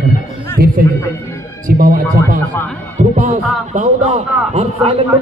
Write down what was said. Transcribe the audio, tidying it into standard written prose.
फिर से चीमावा अच्छा पास, थ्रू पास पाउदा और साइलेंट।